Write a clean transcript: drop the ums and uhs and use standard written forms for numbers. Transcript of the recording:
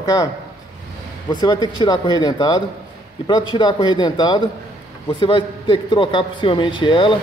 Você vai ter que tirar a correia dentada. E para tirar a correia dentada, você vai ter que trocar possivelmente ela.